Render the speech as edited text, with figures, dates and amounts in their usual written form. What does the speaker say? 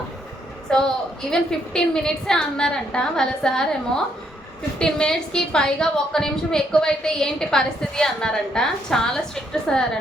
So even 15 మినిట్సే అన్నారంట వాళ్ళ sir ఏమో. 15 మినిట్స్కి పైగా ఒక్క నిమిషం ఎక్కువైతే ఏంటి పరిస్థితి అన్నారంట. చాలా స్ట్రిక్ట్ సార్.